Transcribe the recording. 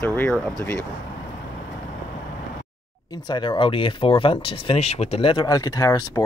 The rear of the vehicle. Inside our Audi A4 Avant is finished with the leather Alcantara Sport.